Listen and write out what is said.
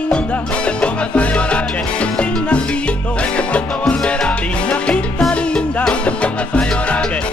No te pongas a llorar, Que tu tinajito, sé que pronto volverá. Tinajita linda, No te pongas a llorar. Que.